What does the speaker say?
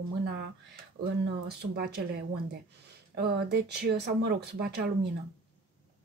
Mâna sub acele unde. Deci, sau mă rog, sub acea lumină.